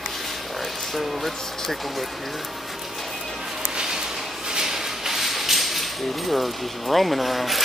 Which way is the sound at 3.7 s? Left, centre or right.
Right.